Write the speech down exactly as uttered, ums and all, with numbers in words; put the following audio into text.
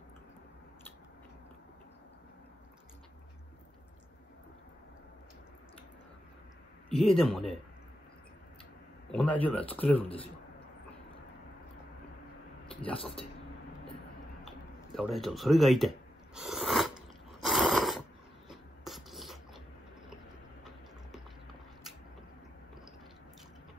家でもね、同じような作れるんですよ。安くて。俺はちょっとそれが言いたい。